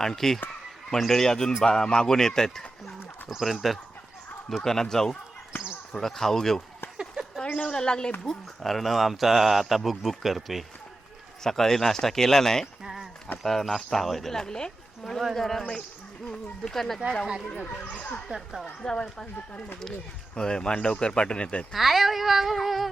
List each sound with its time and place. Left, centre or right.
0.0 s speech: centre
3.2 s speech: centre
6.9 s a sound: centre
7.4 s a woman's voice: centre
8.3 s speech: centre
12.8 s a sound: centre
13.4 s speech: centre
16.6 s speech: centre
17.6 s speech: left
18.3 s speech: centre
18.8 s speech: centre
21.7 s speech: centre